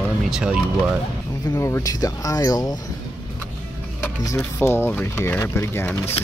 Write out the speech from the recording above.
Let me tell you what. Moving over to the aisle. These are full over here, but again, this